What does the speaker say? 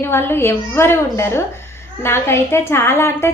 వాళ్ళు ఎవ్వరు ఉండరు. నాకైతే చాలా అంటే